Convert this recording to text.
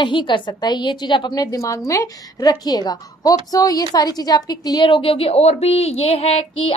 नहीं कर सकता है। ये चीज आप अपने दिमाग में रखिएगा। होप सो ये सारी चीजें आपकी क्लियर हो गई होगी। और भी ये है कि